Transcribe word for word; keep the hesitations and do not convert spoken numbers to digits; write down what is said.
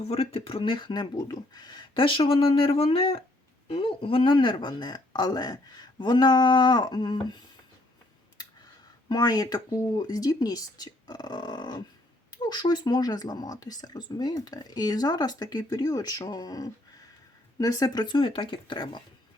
Говорити про них не буду. Те, що вона не рване, ну, вона не рване, але вона м, має таку здібність, е, ну, щось може зламатися, розумієте? І зараз такий період, що не все працює так, як треба.